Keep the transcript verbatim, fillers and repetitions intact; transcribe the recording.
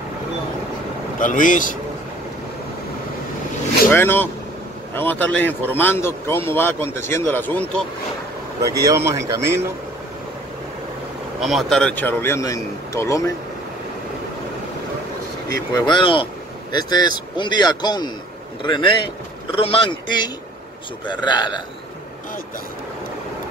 Está Luis. Bueno, vamos a estarles informando cómo va aconteciendo el asunto. Por aquí ya vamos en camino. Vamos a estar charoleando en Tolome. Y pues bueno, este es un día con René Román y su perrada. Ahí está.